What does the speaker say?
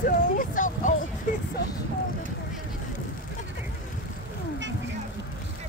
He's so cold. He's so cold.